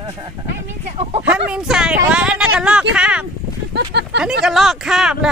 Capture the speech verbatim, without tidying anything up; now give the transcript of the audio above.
ให้มินใส่ ให้มินใส่โอ้ยอันนั้นก็ลอกคราบ อันนี้ก็ลอกคราบแล้ว